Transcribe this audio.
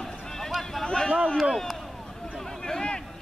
Claudio.